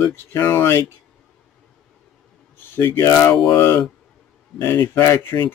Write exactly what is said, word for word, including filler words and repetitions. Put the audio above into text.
Looks kind of like Sagawa Manufacturing.